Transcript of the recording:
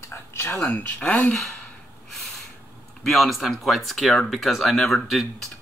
A challenge. And to be honest, I'm quite scared because I never did